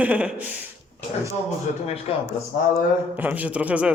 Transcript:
Znowu, że tu mieszkają krasnale. Mam się trochę.